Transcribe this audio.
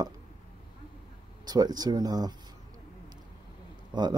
22.5, like